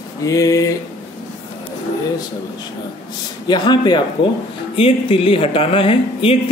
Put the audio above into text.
ये सब, यहाँ पे आपको एक तिल्ली हटाना है, एक।